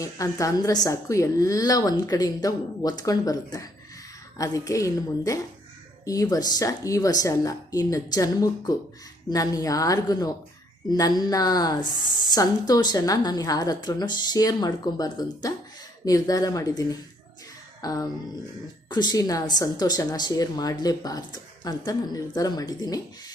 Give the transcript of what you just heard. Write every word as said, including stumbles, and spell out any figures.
ಅಂತ ಅಂದರೆ ಸಾಕು, ಎಲ್ಲ ಒಂದು ಕಡೆಯಿಂದ ಒತ್ಕೊಂಡು ಬರುತ್ತೆ. ಅದಕ್ಕೆ ಇನ್ನು ಮುಂದೆ ಈ ವರ್ಷ, ಈ ವರ್ಷ ಅಲ್ಲ, ಇನ್ನು ಜನ್ಮಕ್ಕೂ ನಾನು ಯಾರಿಗೂ ನನ್ನ ಸಂತೋಷನ ನಾನು ಯಾರ ಹತ್ರನೂ ಶೇರ್ ಮಾಡ್ಕೊಬಾರ್ದು ಅಂತ ನಿರ್ಧಾರ ಮಾಡಿದ್ದೀನಿ. ಆಮ್, ಖುಷಿನ, ಸಂತೋಷನ ಶೇರ್ ಮಾಡಲೇಬಾರ್ದು ಅಂತ ನಾನು ನಿರ್ಧಾರ ಮಾಡಿದ್ದೀನಿ.